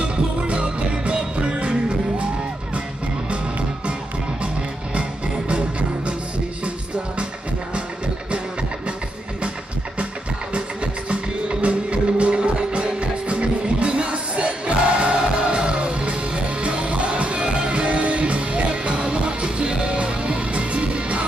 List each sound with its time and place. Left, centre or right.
0.0 s music: right
5.5 s music: right
11.1 s music: right